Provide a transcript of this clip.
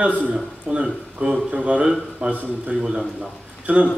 하였으며 오늘 그 결과를 말씀드리고자 합니다. 저는.